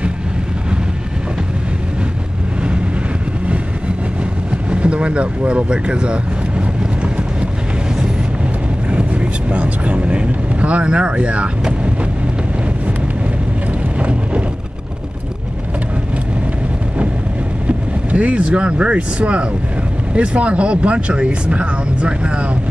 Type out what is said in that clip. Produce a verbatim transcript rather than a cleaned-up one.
Put the window up a little bit because uh. Eastbound's coming, ain't it? Huh, narrow, yeah. He's going very slow. He's following a whole bunch of eastbounds right now.